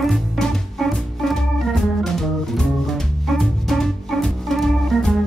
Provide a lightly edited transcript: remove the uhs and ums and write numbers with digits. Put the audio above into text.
(no speech)